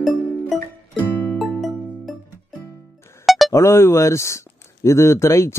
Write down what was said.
Hello viewers, இது திரை.